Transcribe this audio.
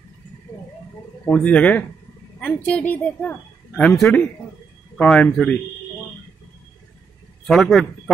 कौन सी जगह? MCD देखा। MCD? कहाँ MCD? सड़क पे।